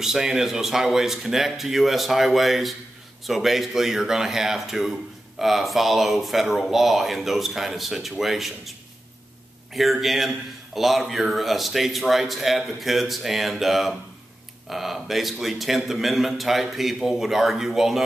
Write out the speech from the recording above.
Saying is those highways connect to U.S. highways, so basically you're going to have to follow federal law in those kind of situations. Here again, a lot of your states' rights advocates and basically 10th Amendment type people would argue, well, no,